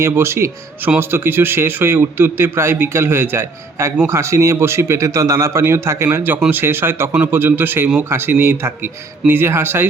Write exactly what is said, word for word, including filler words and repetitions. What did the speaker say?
বসি, সমস্ত কিছু শেষ হয়ে উঠতে উঠতে প্রায় বিকাল হয়ে যায়। এক মুখ হাসি নিয়ে বসি, পেটে তো দানা পানিও থাকে না। যখন শেষ হয় তখনও পর্যন্ত সেই মুখ হাসি নিয়েই থাকি। নিজে হাসাই।